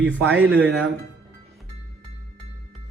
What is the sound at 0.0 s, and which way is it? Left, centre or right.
Speech, centre.